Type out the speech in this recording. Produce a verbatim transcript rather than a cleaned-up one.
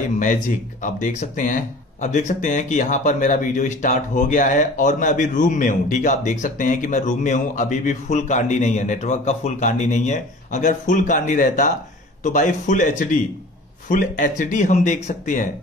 Magic. आप देख सकते हैं, आप देख सकते हैं कि यहाँ पर मेरा वीडियो स्टार्ट हो गया है और मैं अभी रूम में हूँ, ठीक है। आप देख सकते हैं कि मैं रूम में हूँ, अभी भी फुल कांडी नहीं है, नेटवर्क का फुल कांडी नहीं है। अगर फुल कांडी रहता तो भाई full H D, full H D हम देख सकते हैं।